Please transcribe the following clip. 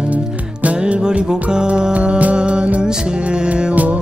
날 버리고 가는 세월.